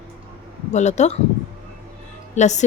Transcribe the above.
বলো তো? লস্যি।